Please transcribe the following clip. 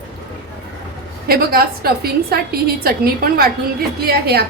हे बघा, स्टफिंगसाठी ही चटणी पण वाटून घेतली आहे.